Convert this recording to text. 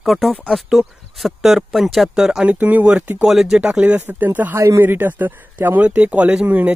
Cut off असतो 70-75 आणि तुम्ही वरती कॉलेज जे टाकलेले असतात त्यांचं हाय मेरिट असतं, त्यामुळे ते कॉलेज मिळण्याचे.